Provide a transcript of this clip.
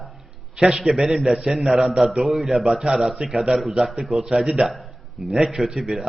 Keşke benimle senin aranda doğu ile batı arası kadar uzaklık olsaydı da ne kötü bir